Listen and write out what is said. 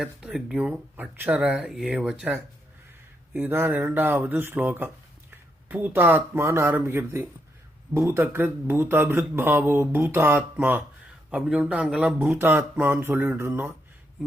க்ஷேத்ரஜோ அக்ஷர ஏவச்ச. இதுதான் இரண்டாவது ஸ்லோகம். பூதாத்மான்னு ஆரம்பிக்கிறது. பூதகிருத் பூதபிருத் பாவோ பூதாத்மா அப்படின்னு சொல்லிட்டு அங்கெல்லாம் பூதாத்மான்னு சொல்லிட்டு இருந்தோம்.